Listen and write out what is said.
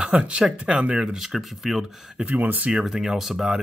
Check down there in the description field if you want to see everything else about it.